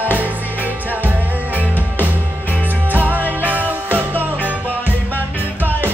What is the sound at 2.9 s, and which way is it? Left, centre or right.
Music, right.